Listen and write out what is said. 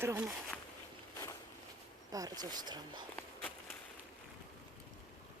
Stromo. Bardzo stromo.